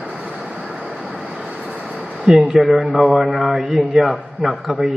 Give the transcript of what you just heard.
ยิ่งเจริญภาวนายิ่งยากหนักเข้าไป